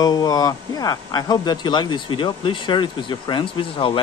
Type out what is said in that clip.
So yeah, I hope that you like this video. Please share it with your friends. Visit our